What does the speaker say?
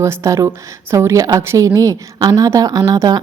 వస్తారు. శౌర్య అక్షయ్ని అనాథ అనాథ.